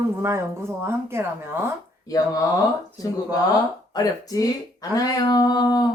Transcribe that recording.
문화연구소와 함께라면 영어, 중국어 어렵지 않아요.